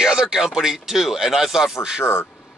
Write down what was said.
other company too. And I thought for sure.